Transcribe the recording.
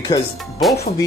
Because both of